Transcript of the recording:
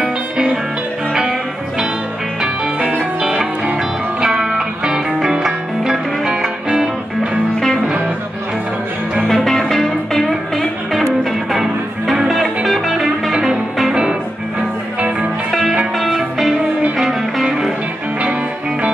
(no speech)